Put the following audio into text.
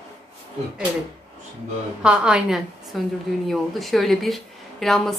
Dur. Evet. Şimdi daha Ha aynen. Söndürdüğün iyi oldu. Şöyle bir lambası.